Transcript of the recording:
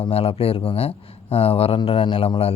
மேலாப்லேயே இருக்குங்க. வறண்ட நிலமெல்லாம்.